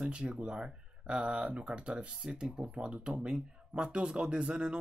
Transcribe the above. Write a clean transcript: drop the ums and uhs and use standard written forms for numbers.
Regular no Cartola FC, tem pontuado tão bem. Matheus Galdezani, eu não